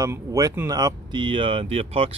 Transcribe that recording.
Wetten up the epoxy.